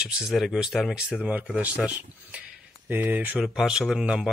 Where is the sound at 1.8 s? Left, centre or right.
Right.